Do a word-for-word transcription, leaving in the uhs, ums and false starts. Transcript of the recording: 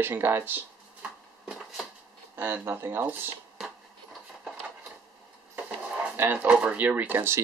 Guides and nothing else. And over here we can see.